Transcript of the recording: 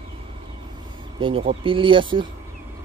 Giờ nhiều có pi lia sư.